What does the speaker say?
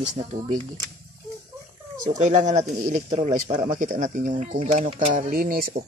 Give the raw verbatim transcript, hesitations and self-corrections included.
Na tubig. So kailangan natin i-electrolyze para makita natin yung kung gaano kalinis o.